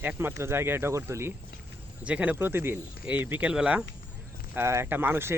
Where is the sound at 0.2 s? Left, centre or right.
Right.